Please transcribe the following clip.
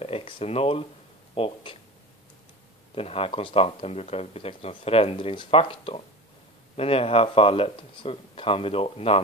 Där x är 0 och den här konstanten brukar vi beteckna som förändringsfaktorn. Men i det här fallet så kan vi då